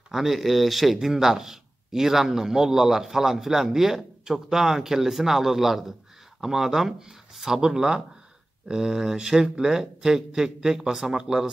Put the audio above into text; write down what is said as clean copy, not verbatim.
Hani dindar, İranlı mollalar falan filan diye çoktan kellesini alırlardı. Ama adam sabırla, şevkle tek tek tek basamakları.